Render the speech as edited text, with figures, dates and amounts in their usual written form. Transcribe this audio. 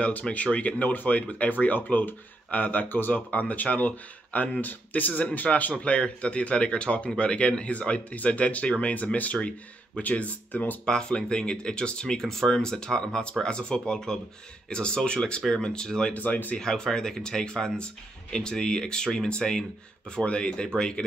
To make sure you get notified with every upload that goes up on the channel. And this is an international player that the Athletic are talking about. Again, his identity remains a mystery, which is the most baffling thing. It just, to me, confirms that Tottenham Hotspur as a football club is a social experiment designed to see how far they can take fans into the extreme insane before they break.